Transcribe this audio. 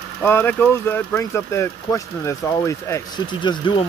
That brings up that question that's always asked: should you just do them